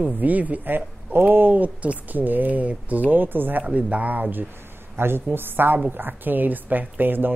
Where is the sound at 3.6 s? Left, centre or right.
Right.